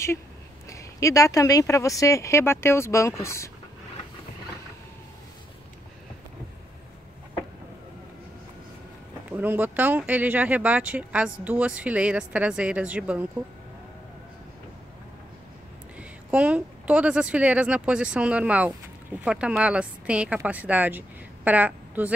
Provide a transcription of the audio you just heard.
E dá também para você rebater os bancos. Por um botão, ele já rebate as duas fileiras traseiras de banco. Com todas as fileiras na posição normal, o porta-malas tem a capacidade para